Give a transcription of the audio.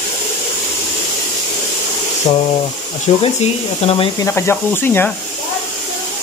So, as you can see, ito naman yung pinaka-jacuzzi niya.